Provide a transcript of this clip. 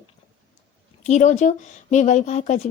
ఈరోజు మీ వైవాహిక